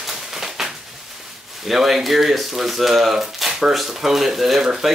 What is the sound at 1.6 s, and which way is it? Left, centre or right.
Speech, centre.